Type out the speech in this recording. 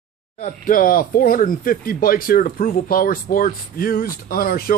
Got 450 bikes here at Approval Powersports used on our show.